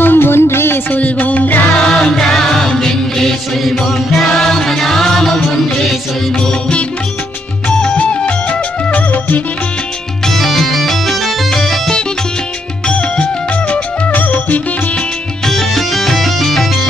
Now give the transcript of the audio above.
ஒன்றே சொல்வோம். ராம் ராம் என்றே சொல்வோம், ராமநாமம் ஒன்றே சொல்வோம்.